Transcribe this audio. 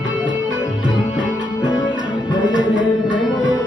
પ્રેમ.